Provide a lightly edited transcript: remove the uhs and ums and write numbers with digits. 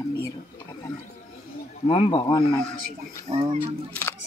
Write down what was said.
मेरो प्रार्थना। म पनि भगवान्मा खुसी। ओम।